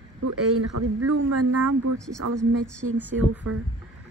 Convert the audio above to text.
Hoe enig, al die bloemen, naambordjes, alles matching, zilver.